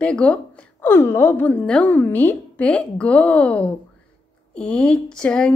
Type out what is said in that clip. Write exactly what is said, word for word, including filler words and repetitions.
Pegou. O lobo não me pegou. E tchan!